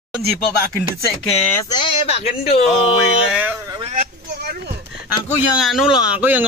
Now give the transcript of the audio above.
Jipuk Pak Gendut sik, guys. Pak Gendut. Oh, aku yang anu loh, aku yang.